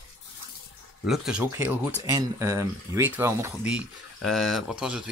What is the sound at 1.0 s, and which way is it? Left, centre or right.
Speech, centre.